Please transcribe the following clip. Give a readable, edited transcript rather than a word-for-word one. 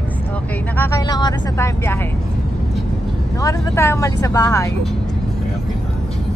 Okay, nakakailang oras na tayong biyahe? Anong oras ba tayo umalis sa bahay?